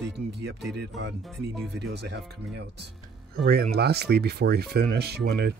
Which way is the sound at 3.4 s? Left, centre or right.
Right.